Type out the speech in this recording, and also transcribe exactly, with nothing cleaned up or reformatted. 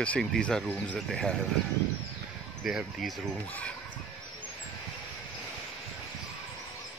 You're seeing these are rooms that they have. They have these rooms.